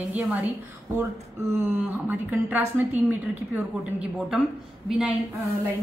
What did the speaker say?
हमारी। और हमारी कंट्रास्ट में 3 मीटर की प्योर कॉटन की बॉटम बिना लाइनिंग।